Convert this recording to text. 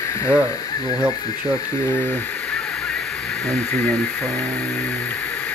All right, a little help from Chuck here. 93, 95.